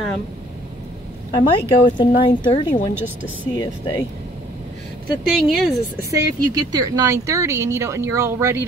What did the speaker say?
I might go with the 9:30 one just to see if they... The thing is, say if you get there at 9:30 and you know, and you're all ready.